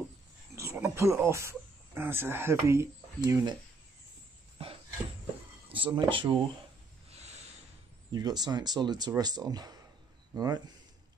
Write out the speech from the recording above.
Just want to pull it off. It's a heavy unit, so make sure you've got something solid to rest on. All right.